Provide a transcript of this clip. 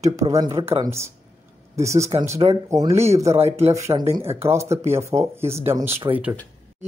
To prevent recurrence. This is considered only if the right-left shunting across the PFO is demonstrated.